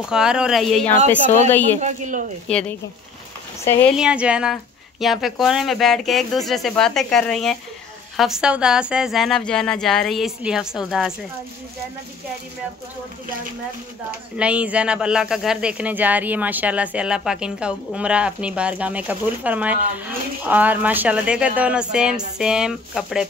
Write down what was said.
बुखार हो रहा है, ये यहाँ पे सो गई है। ये देखें सहेलियाँ जो है ना यहाँ पे कोने में बैठ के एक दूसरे से बातें कर रही हैं। हफ्सा उदास है, ज़ैनब जो है ना जा रही है, इसलिए हफ्सा उदास है। ज़ैनब भी कह रही मैं आपको छोड़ के जा रही हूँ, मैं भी उदास। नहीं, ज़ैनब अल्लाह का घर देखने जा रही है माशाअल्लाह से। अल्लाह पाक इनका उम्रा अपनी बारगाह में कबूल फरमाए। और माशाअल्लाह देखो दोनों सेम सेम कपड़े।